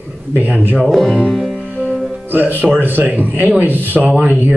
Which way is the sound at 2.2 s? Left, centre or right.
Right.